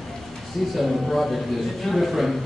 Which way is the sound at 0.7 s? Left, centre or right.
Centre.